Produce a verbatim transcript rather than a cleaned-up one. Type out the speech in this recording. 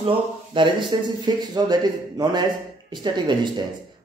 Law, the resistance is fixed, so that is known as static resistance.